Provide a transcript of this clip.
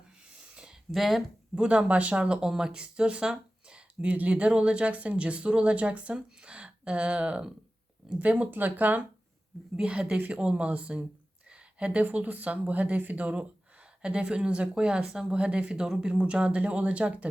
Ve buradan başarılı olmak istiyorsan bir lider olacaksın, cesur olacaksın ve mutlaka bir hedefi olmalısın. Hedef olursan bu hedefi doğru, hedefi önünüze koyarsan bu hedefi doğru bir mücadele olacaktır.